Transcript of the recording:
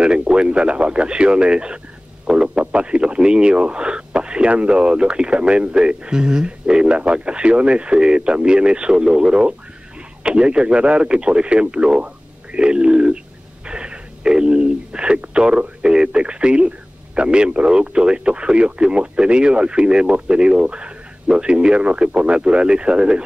Tener en cuenta las vacaciones con los papás y los niños paseando lógicamente en las vacaciones, también eso logró. Y hay que aclarar que, por ejemplo, el sector textil, también producto de estos fríos que hemos tenido, al fin hemos tenido los inviernos que por naturaleza deben